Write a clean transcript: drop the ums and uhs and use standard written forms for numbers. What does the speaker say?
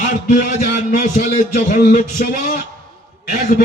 আর 2009 সালের যখন লোকসভা এক।